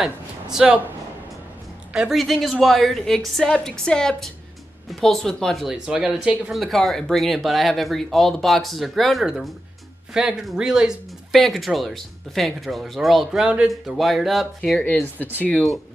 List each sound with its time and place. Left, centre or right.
0.0 s a sound: centre
2.0 s speech: centre
5.7 s speech: centre
6.5 s speech: centre
14.6 s speech: centre